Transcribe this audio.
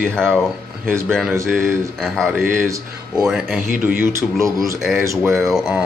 How his banners is and how it is, and he do YouTube logos as well.